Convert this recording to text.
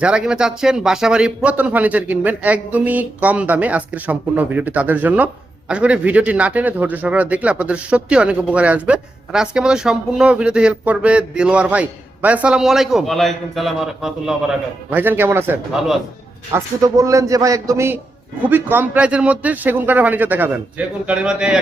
যারা কিনা চাচ্ছেন বাসাবাড়ি পুরাতন ফার্নিচার কিনবেন একদমই কম দামে, আজকের সম্পূর্ণ ভিডিওটি তাদের জন্য। আশা করি ভিডিওটি না টেনে ধৈর্য সহকারে দেখলে আপনাদের সত্যি অনেক উপকারে আসবে। আর আজকে আমাদের সম্পূর্ণ ভিডিওতে হেল্প করবে দিলওয়ার ভাই। ভাই আসসালামু আলাইকুম। ওয়ালাইকুম সালাম ওয়া রাহমাতুল্লাহি ওয়া বারাকাতুহু। ভাইজান কেমন আছেন? ভালো আছি। আজকে তো বললেন যে ভাই একদমই খুবই কম প্রাইসের মধ্যে সেগুন কাঠের ফার্নিচার দেখাবেন। সেগুন কাঠের মধ্যে।